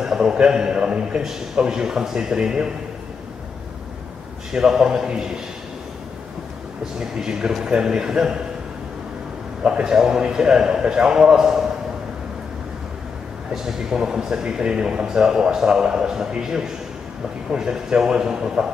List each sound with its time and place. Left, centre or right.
0.0 s speech: centre
4.5 s speech: centre
7.0 s speech: centre
9.7 s speech: centre
13.5 s speech: centre